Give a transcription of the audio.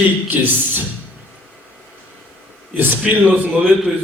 Стійкість. І спільно з молитвою.